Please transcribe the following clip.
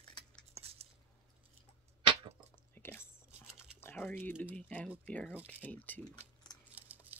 I guess. How are you doing? I hope you're okay too.